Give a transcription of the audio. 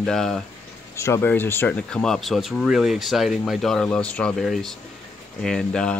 Strawberries are starting to come up, so it's really exciting. My daughter loves strawberries, and